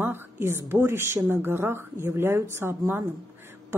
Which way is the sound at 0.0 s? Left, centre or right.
Right.